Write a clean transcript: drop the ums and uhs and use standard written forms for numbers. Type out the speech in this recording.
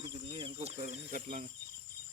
இருக்குதுங்க, எங்கே உட்காருதுன்னு கட்டலாங்க.